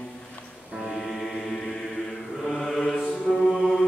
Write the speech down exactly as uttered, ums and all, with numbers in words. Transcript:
Nearer to